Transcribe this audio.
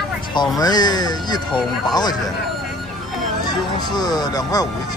草莓一桶8块钱，西红柿2块5一斤。